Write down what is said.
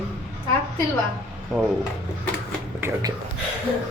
ಆಗ್ತಿಲ್ವಾ? ಓ, okay.